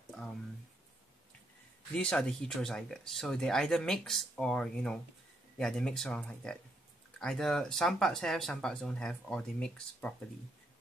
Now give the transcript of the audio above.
These are the heterozygotes. So they either mix or, you know, yeah, they mix around like that. Either some parts have, some parts don't have, or they mix properly.